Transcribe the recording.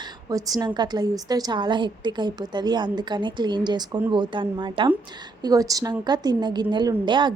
వచ్చినాక అట్లా చూస్తే చాలా హెక్టిక్ అయిపోతుంది, అందుకనే క్లీన్ చేసుకొని పోతా అనమాట. ఇక వచ్చినాక తిన్న గిన్నెలు ఉండే ఆ.